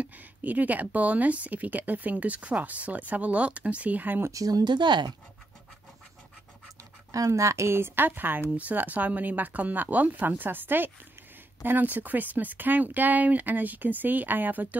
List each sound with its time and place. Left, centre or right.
0.0 s speech: right
7.1 s speech: right